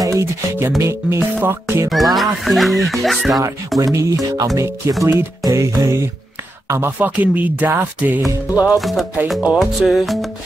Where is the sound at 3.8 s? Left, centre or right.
Right.